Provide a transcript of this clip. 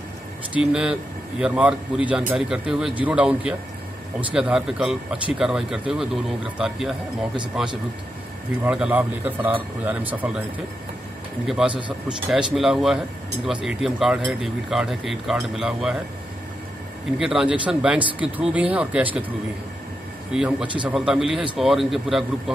उस टीम ने ईयरमार्क पूरी जानकारी करते हुए जीरो डाउन किया और उसके आधार पर कल अच्छी कार्रवाई करते हुए 2 लोगों को गिरफ्तार किया है। मौके से 5 अभियुक्त भीड़ भाड़ का लाभ लेकर फरार हो जाने में सफल रहे थे। इनके पास कुछ कैश मिला हुआ है, इनके पास ATM card है, डेबिट कार्ड है, क्रेडिट कार्ड मिला हुआ है। इनके ट्रांजैक्शन बैंक्स के थ्रू भी हैं और कैश के थ्रू भी हैं। तो ये हमको अच्छी सफलता मिली है। इसको और इनके पूरा ग्रुप को।